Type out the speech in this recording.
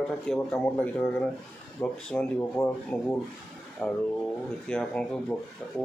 কিবা কামত লাগি থকাৰ কাৰণে ব্লগ কিছুমান দিব পৰা নগ'ল। আৰু এতিয়া আপোনালোকক ব্লগ আকৌ।